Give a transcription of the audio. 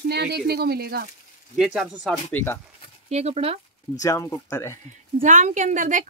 नया देखने को मिलेगा। ये 460 रुपए का। ये कपड़ा जाम के ऊपर है, जाम के अंदर देखो।